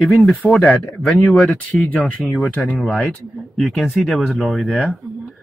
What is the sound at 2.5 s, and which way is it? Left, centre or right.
Speech, centre.